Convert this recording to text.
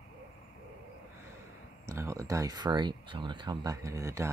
Then I got the day free, so I'm going to come back and do the day.